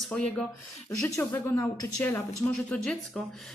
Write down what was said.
Swojego życiowego nauczyciela. Być może to dziecko.